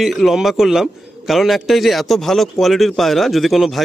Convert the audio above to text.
লম্বা করলাম কারণ একটাই যে এত ভালো কোয়ালিটির পায়রা যদি কোনো ভাই।